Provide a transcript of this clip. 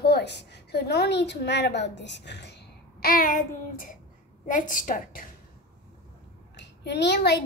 Horse. So no need to mad about this. And let's start. You need like